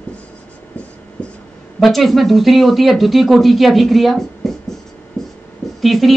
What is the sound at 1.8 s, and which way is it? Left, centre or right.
A woman's voice, centre.